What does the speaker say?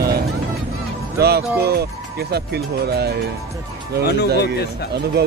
तो आपको कैसा फील हो रहा है? अनुभव कैसा? अनुभव।